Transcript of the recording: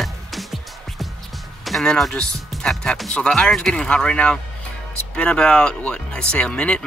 And then I'll just tap, tap. So the iron's getting hot right now. It's been about, what, I say a minute.